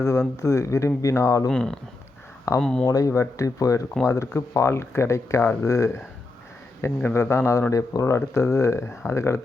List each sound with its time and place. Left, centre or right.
0.4 s speech: left
1.5 s speech: centre
2.8 s speech: left
6.8 s speech: left